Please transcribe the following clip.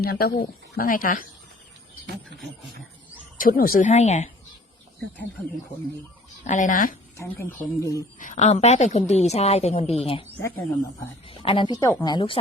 น้ำเต้าหู้ว่าไงคะ ไม่ถูกของผมนะ ชุดหนูซื้อให้ไง ก็ฉันคนเป็นคนดี อะไรนะ ฉันเป็นคนดี อ๋อแป้เป็นคนดีใช่เป็นคนดีไง และจะนำมาผ่าน อันนั้นพี่จกไงลูกสาว